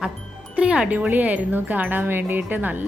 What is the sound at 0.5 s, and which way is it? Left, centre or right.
Speech, centre.